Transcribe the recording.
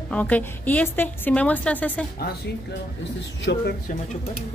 Ok, y este, si me muestras ese. Ah, sí, claro. Este es Chopper, se llama Chopper.